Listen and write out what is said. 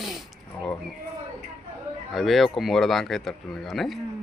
అవును, అవే ఒక మూర దాకా అయితే తట్టుంది కానీ.